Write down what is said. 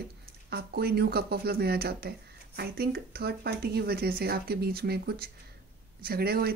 आपको ये new cup of love देना चाहते हैं। I think third party की वजह से आपके बीच में कुछ झगड़े हुए।